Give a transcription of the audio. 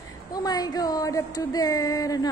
Oh my god, up to there. And